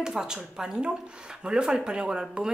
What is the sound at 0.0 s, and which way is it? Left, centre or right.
Speech, centre.